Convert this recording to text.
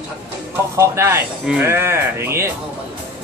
เคาะได้อย่างนี้